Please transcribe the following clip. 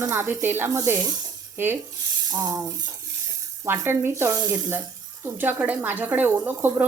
म्हणून आधी तेलामध्ये हे वाटण मी तळून घेतलं. माझ्याकडे ओलं खोबरं.